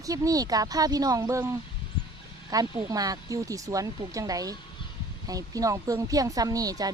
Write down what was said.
คลิปนี้กะพาพี่น้องเบิง การปลูกหมากอยู่ที่สวนปลูกจังได ให้พี่น้องเบิงเพียงซ้ำนี้จ้ะ